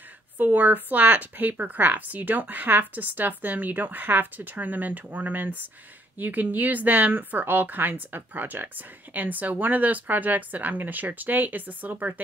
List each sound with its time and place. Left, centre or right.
0.4 s speech: right